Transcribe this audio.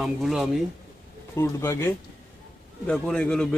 আমগুলো আমি ফ্রুট ব্যাগে দেখুন, এগুলো।